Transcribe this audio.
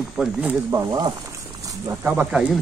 Pode vir resbalar, acaba caindo.